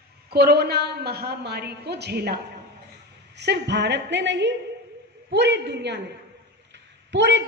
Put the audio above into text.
Corona महामारी को झेला। सिर्फ भारत ने नहीं, पूरी दुनिया ने, पूरी।